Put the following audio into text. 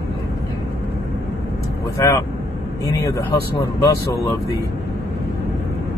Without any of the hustle and bustle of the